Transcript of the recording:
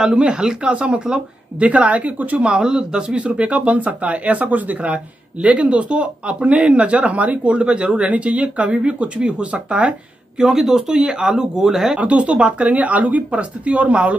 आलू में हल्का सा मतलब दिख रहा है कि कुछ माहौल 10-20 रुपए का बन सकता है, ऐसा कुछ दिख रहा है। लेकिन दोस्तों अपने नजर हमारी कोल्ड पे जरूर रहनी चाहिए, कभी भी कुछ भी हो सकता है, क्योंकि दोस्तों ये आलू गोल है। अब दोस्तों बात करेंगे आलू की परिस्थिति और माहौल।